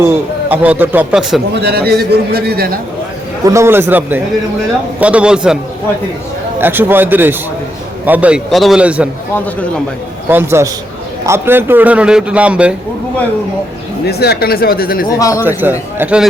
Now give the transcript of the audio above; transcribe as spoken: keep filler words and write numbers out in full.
আপাতত টপ রাখছেন। কোনটা বলেছেন আপনি? কত বলছেন? একশো পঁয়ত্রিশ। ভাই কত বলেছেন? পঞ্চাশ করেছিলাম ভাই। পঞ্চাশ। আপনি একটু ওঠেন, উনি একটু নামবে। নিচে একটা নিচে বাদ নিচে। আচ্ছা আচ্ছা, একটা।